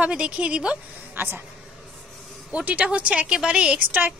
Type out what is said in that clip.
ভাবে দেখিয়ে দিব। আচ্ছা, কোটিটা হচ্ছে একেবারে এক্সট্রা।